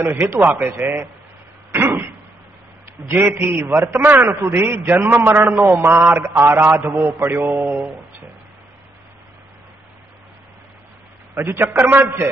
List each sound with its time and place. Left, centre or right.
0.0 s a man's voice: right
1.7 s a sound: right
3.1 s a man's voice: right
4.5 s a man's voice: right
11.3 s a man's voice: right